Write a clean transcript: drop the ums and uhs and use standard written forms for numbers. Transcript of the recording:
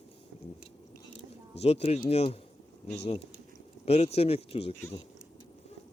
Зо 3 дня назад. Перед цим, як цю закидав.